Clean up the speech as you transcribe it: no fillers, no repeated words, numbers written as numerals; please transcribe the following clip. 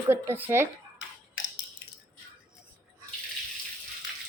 করতেছে।